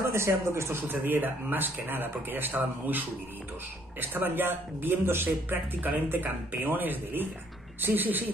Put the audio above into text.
Estaba deseando que esto sucediera más que nada porque ya estaban muy subiditos. Estaban ya viéndose prácticamente campeones de liga. Sí.